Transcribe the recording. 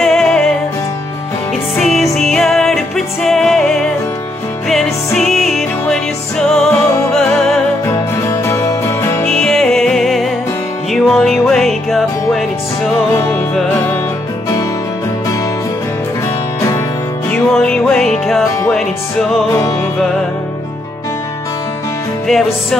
It's easier to pretend than to see it when you're sober. Yeah, you only wake up when it's over. You only wake up when it's over. There was so